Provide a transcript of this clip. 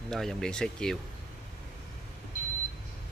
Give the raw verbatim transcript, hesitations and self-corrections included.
Đo dòng điện xoay chiều.